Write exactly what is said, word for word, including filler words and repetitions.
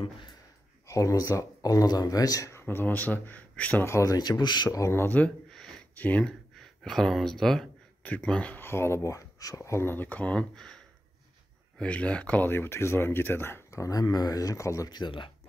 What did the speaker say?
Hovlimizda olinadigan vaj, hurmatli obunachilar, uch tana xolodilnik bu shu olinadi. Keyin xonamizda turkman xoli bor. Shu olinadi, qon vajlar qoladi, bu televizor ham ketadi. Qon hamma vajini qoldirib ketadi.